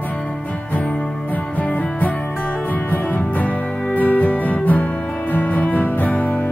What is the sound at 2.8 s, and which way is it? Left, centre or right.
Music, left.